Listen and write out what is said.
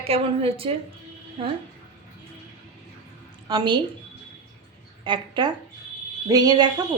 কেমন হয়েছে? হ্যাঁ, আমি একটা ভেঙে দেখাবো।